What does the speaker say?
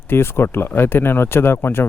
తీసుకోవట్లే. అయితే నేను వచ్చేదాకా కొంచెం.